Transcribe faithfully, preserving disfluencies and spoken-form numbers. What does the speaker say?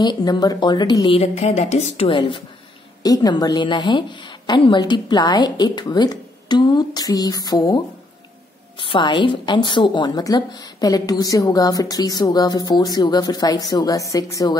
Number already ले रखा है, that is twelve. एक नंबर लेना है and multiply it with two three four five and so on. मतलब पहले टू से होगा, फिर थ्री से होगा, फिर फोर से होगा, फिर फाइव से होगा, सिक्स से होगा।